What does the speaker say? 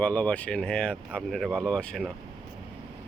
ভালোবাসেন, হ্যাঁ আপনারা ভালোবাসে না।